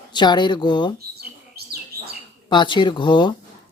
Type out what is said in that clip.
4-এর গ, 5-এর ঘ।